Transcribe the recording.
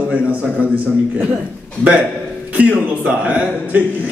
Dov'è la Sacra di San Michele? Beh, chi non lo sa, eh?